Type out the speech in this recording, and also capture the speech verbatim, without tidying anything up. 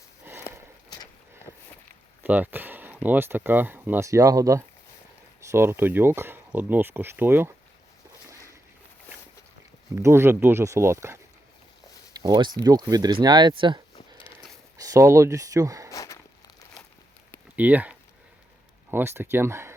Так, ну ось така у нас ягода сорту Дюк. Одну скуштую. Дуже-дуже солодка. Ось дюк відрізняється солодістю і ось таким.